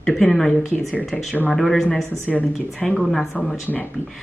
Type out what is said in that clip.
Depending on your kids' hair texture. My daughters necessarily get tangled, not so much nappy.